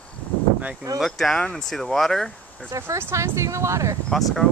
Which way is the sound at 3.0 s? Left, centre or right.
Right.